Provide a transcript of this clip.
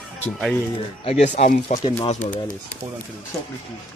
Yeah. I guess I'm fucking Miles Morales. Hold on to the chocolate.